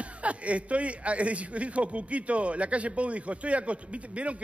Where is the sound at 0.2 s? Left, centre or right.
Right.